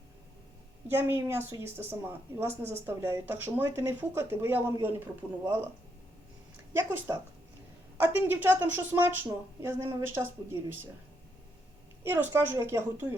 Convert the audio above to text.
Я вмію м'ясо їсти сама і вас не заставляю. Так що можете не фукати, бо я вам його не пропонувала. Якось так. А тим дівчатам, що смачно, я з ними весь час поділюся. І розкажу, як я готую.